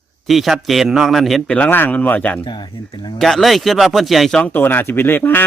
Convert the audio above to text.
ที่ชัดเจนนอกนั้นเห็นเป็นล่างๆมันบ่อาจารย์ จ้าเห็นเป็นลางๆ กะเลยคิดว่าเพิ่นสิให้สองตัวน่าสิเป็นเลขล่าง